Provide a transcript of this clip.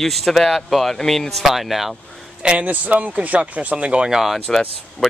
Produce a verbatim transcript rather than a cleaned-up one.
Used to that, but I mean, it's fine now. And there's some construction or something going on, so that's what